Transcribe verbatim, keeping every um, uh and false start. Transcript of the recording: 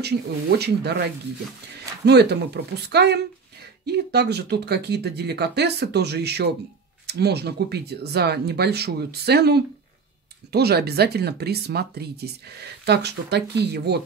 Очень-очень дорогие. Но это мы пропускаем. И также тут какие-то деликатесы тоже еще можно купить за небольшую цену. Тоже обязательно присмотритесь. Так что такие вот.